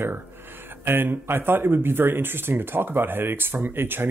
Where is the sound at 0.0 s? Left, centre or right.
Right.